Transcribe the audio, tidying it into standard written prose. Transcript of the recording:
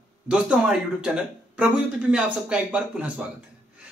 दोस्तों, हमारे YouTube channel प्रभु UPP में आप सबका एक बार पुनः स्वागत है।